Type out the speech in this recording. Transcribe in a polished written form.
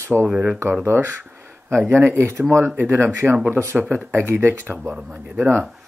Sual verir qardaş. Hə, yəni ehtimal edirəm ki, yəni burada söhbət əqidə kitablarından gedir, hə.